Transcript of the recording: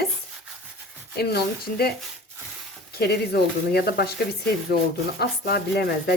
Emin olun içinde kereviz olduğunu ya da başka bir sebze olduğunu asla bilemezler.